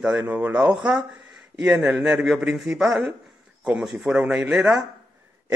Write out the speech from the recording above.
De nuevo en la hoja y en el nervio principal, como si fuera una hilera.